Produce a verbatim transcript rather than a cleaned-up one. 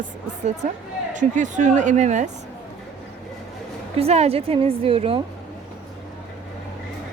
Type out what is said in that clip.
Islatın. Çünkü suyunu ememez. Güzelce temizliyorum.